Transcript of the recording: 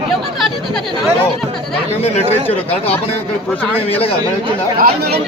ఎవరు రాలేదు కదా, నేను ఆఫీస్లోనే ఉన్నా కదా. కలెక్టర్ మీరు లెటర్ ఇచ్చారు. కలెక్టర్ ఆపని ప్రొసీడింగ్ ఏమి ఇవ్వలే కదా, మరి వచ్చిందా?